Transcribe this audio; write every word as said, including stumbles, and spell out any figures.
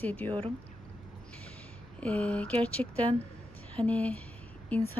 Hissediyorum. Ee, gerçekten hani insan